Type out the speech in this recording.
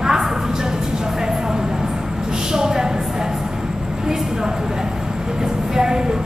Ask the teacher to teach your friends how to dance, to show them the steps. Please do not do that. It is very rude.